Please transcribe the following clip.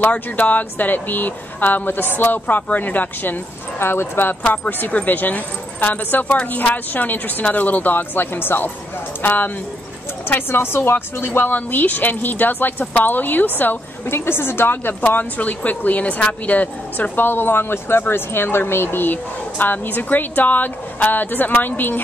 Larger dogs, that it be with a slow, proper introduction, with proper supervision. But so far he has shown interest in other little dogs like himself. Tyson also walks really well on leash, and he does like to follow you, so we think this is a dog that bonds really quickly and is happy to sort of follow along with whoever his handler may be. He's a great dog, doesn't mind being